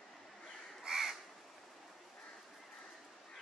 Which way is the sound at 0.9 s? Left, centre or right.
Centre.